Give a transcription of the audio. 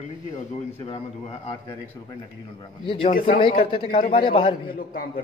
लीजिए और जो इनसे बरामद हुआ है 8,100 रुपये नकली नोट बरामद। ये जौनपुर में ही करते थे कारोबार या बाहर भी? लोग काम।